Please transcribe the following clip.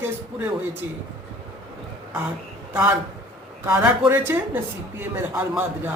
কেশপুরে হয়েছে। আর তার কারা করেছে না সিপিএম এর হারমাদরা।